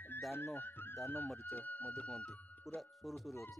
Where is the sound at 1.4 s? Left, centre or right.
Left.